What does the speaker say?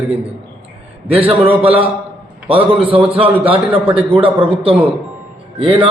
జరిగింది. దేశం లోపల 11 సంవత్సరాలు దాటినప్పటికీ కూడా ప్రభుత్వము.